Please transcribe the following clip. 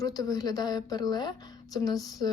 Круто виглядає перле. Це в нас.